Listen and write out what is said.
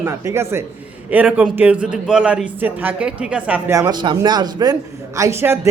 না, ঠিক আছে? এরকম কেউ যদি বলার ইচ্ছে থাকে, ঠিক আছে, আপনি আমার সামনে আসবেন, আইসা।